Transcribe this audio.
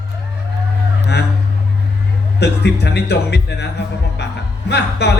ฮะ ตึก10ชั้นนี่จมมิดเลยนะถ้าเขามาปักอะมาต่อ